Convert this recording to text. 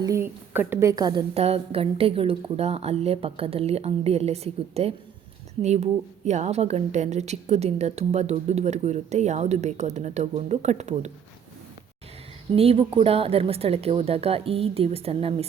ಅಲ್ಲಿ ಕಟ್ಟಬೇಕಾದಂಥ ಗಂಟೆಗಳು ಕೂಡ ಅಲ್ಲೇ ಪಕ್ಕದಲ್ಲಿ ಅಂಗಡಿಯಲ್ಲೇ ಸಿಗುತ್ತೆ. ನೀವು ಯಾವ ಗಂಟೆ ಅಂದರೆ ಚಿಕ್ಕದಿಂದ ತುಂಬ ದೊಡ್ಡದವರೆಗೂ ಇರುತ್ತೆ, ಯಾವುದು ಬೇಕೋ ಅದನ್ನು ತಗೊಂಡು ಕಟ್ಬೋದು. ನೀವು ಕೂಡ ಧರ್ಮಸ್ಥಳಕ್ಕೆ ಹೋದಾಗ ಈ ದೇವಸ್ಥಾನ ಮಿಸ್.